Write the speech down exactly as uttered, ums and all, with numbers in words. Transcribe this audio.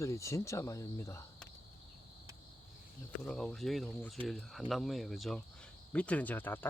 들이 진짜 많이 옵니다. 돌아가 보세요. 여기도 뭐 저희 한 나무예요, 그죠? 밑에는 제가 다.